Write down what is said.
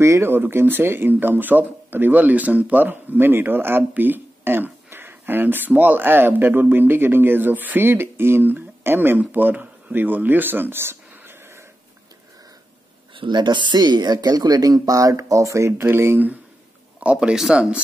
Speed, or you can say in terms of revolution per minute or RPM, and small f, that will be indicating as a feed in mm per revolutions. So let us see a calculating part of a drilling operations.